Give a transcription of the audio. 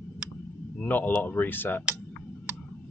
Not a lot of reset.